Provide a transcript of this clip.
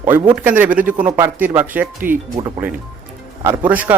ওই ভোট কেন্দ্রে বিরোধী কোনো প্রার্থীর বাক্সে একটি ভোটও পড়েনি। আর পুরস্কার।